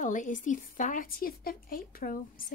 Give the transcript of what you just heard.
It is the 30th of April. So